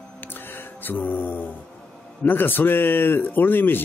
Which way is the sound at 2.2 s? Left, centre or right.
Left.